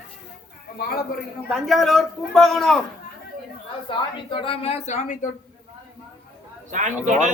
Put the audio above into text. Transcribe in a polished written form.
மாலை போறீங்கன்னா. தஞ்சாவூர், கும்பகோணம். சாமி தொடாம, சாமி தொ சாமி.